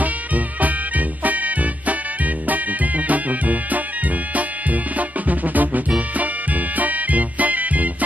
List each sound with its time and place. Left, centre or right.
0.0 s music: right